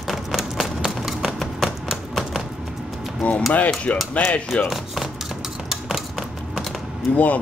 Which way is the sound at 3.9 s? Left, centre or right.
Left.